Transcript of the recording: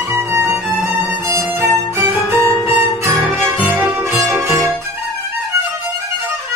(no speech)